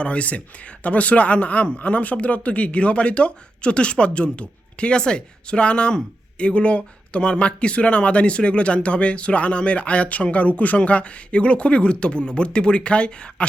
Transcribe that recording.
হয়েছে। তারপর সূরা আনআম, আনাম শব্দের অর্থ কি? গৃহপালিত চতুষ্পদ জন্তু, ঠিক আছে। সূরা আনআম এগুলো তোমার মাক্কি সূরা না মাদানী সূরা, এগুলো জানতে হবে। সূরা আনআমের আয়াত সংখ্যা, রুকু সংখ্যা, এগুলো খুবই গুরুত্বপূর্ণ ভর্তি পরীক্ষায়।